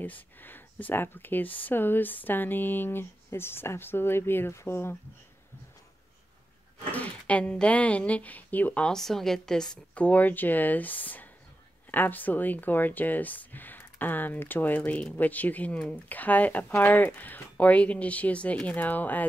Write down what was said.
This applique is so stunning. It's just absolutely beautiful. And then you also get this gorgeous, absolutely gorgeous doily, which you can cut apart, or you can just use it, you know,